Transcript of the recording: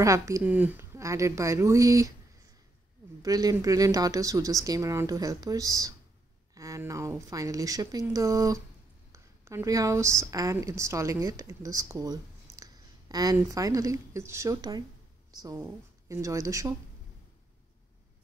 Have been added by Ruhi, brilliant, brilliant artist who just came around to help us. And now finally shipping the country house and installing it in the school. And finally, it's showtime. So enjoy the show.